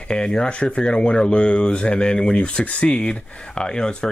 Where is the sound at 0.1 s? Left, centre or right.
Left.